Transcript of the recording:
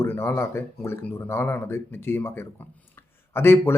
ஒரு நாளாக உங்களுக்கு இந்த ஒரு நாளானது நிச்சயமாக இருக்கும். அதே போல்.